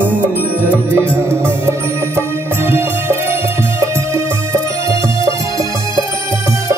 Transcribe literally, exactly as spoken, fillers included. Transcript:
Bihari.